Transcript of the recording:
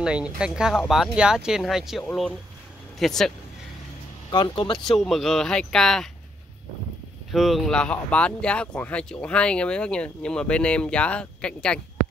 Này những kênh khác họ bán giá trên 2 triệu luôn. Thiệt sự. Con Komatsu MG2K thường là họ bán giá khoảng 2,2 triệu nghe mấy bác nha. Nhưng mà bên em giá cạnh tranh.